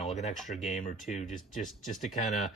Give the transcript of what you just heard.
Like an extra game or two, just to kind of